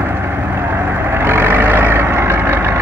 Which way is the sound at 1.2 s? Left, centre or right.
Right.